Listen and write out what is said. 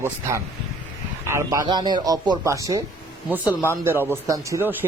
অবস্থান, আর বাগানের অপর পাশে মুসলমানদের অবস্থান ছিল।